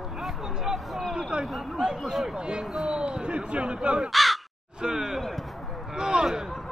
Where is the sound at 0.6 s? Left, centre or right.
Centre.